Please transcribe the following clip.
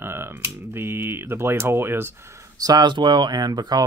The blade hole is sized well, and because